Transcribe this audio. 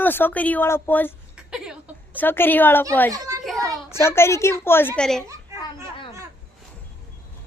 છોકરી વાળો પોઝ, છોકરી વાળો પોઝ. છોકરી કેમ પોઝ કરે? આમ.